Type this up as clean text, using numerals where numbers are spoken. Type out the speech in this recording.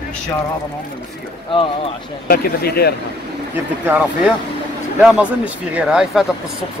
الشهر هذا ما هم بيصيروا. عشان كذا في غيرها. كيف بدك تعرفيها؟ لا ما أظنش في غيرها، هاي فاتت بالصدفة.